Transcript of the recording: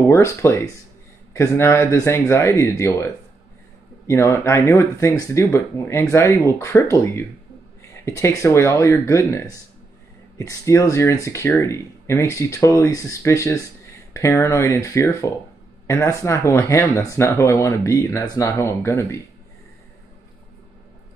Worse place because now I had this anxiety to deal with. You know, I knew what the things to do, but anxiety will cripple you. It takes away all your goodness. It steals your insecurity. It makes you totally suspicious, paranoid, and fearful. And that's not who I am. That's not who I want to be. And that's not who I'm going to be.